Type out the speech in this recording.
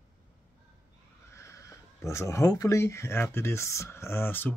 But so hopefully after this Super